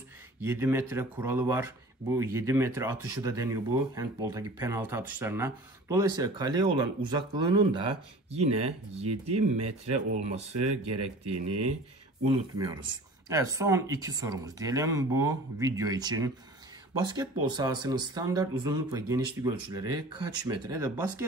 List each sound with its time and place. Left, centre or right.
0.4 s speech: centre